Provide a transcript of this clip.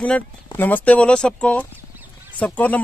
Minute, नमस्ते बोलो सबको, सबको।